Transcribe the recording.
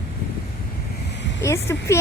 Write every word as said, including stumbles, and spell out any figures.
Jest tu.